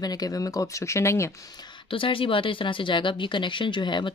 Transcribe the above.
Vena cava में कोई obstruction नहीं है, तो जाहिर सी बात है इस तरह से जाएगा। अब ये कनेक्शन जो है।